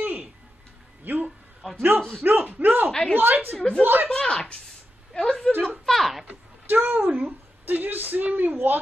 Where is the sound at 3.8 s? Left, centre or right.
Right.